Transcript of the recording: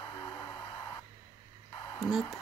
Not.